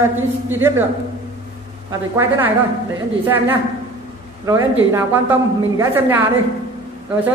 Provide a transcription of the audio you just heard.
Chi tiết được. Và chỉ quay cái này thôi để anh chị xem nhá. Rồi anh chị nào quan tâm mình ghé xem nhà đi. Rồi.